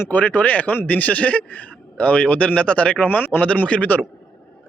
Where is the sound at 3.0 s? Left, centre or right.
Left.